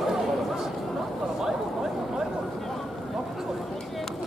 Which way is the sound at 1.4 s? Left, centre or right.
Centre.